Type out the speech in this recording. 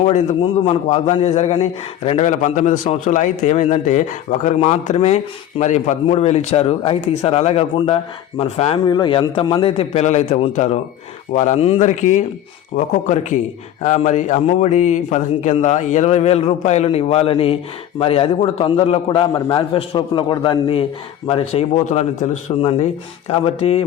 అమ్మఒడి ఇంతకుముందు మనకు వాగ్దానం చేశారు, కానీ 2019 సంవత్సరంలో అయితే ఏమైందంటే ఒకరికి మాత్రమే మరి 13,000 ఇచ్చారు. అయితే ఈసారి అలా కాకుండా మన ఫ్యామిలీలో ఎంతమంది అయితే పిల్లలు అయితే ఉంటారో వారందరికీ ఒక్కొక్కరికి మరి అమ్మఒడి పథకం కింద 20,000 రూపాయలను ఇవ్వాలని, మరి అది కూడా తొందరలో కూడా మరి మేనిఫెస్టో రూపంలో కూడా దాన్ని మరి చేయబోతున్నారని తెలుస్తుందండి. కాబట్టి.